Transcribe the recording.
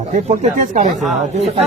ते फक्त तेच काढायचं. ते.